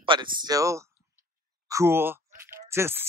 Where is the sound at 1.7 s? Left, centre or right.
Centre.